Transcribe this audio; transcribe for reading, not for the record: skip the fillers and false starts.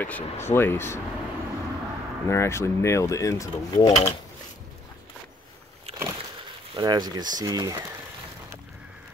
In place, and they're actually nailed into the wall. But as you can see,